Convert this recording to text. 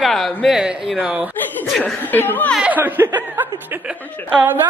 Gotta admit, you know. What? I'm kidding, I'm kidding, I'm kidding. That